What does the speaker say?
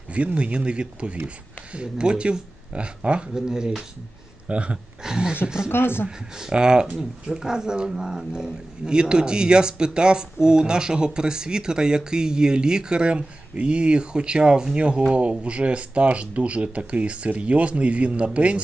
Він мені не відповів. Потім. А? Венеричні. Може, проказа? Ні, проказа вона не І тоді я спитав у нашого пресвітера, який є лікарем, і хоча в нього вже стаж дуже такий серйозний, він на пенсії.